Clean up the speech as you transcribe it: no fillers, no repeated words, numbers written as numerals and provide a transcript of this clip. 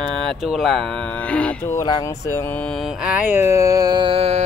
ꞌchu lả, ꞌchu lăng sương ái ơi.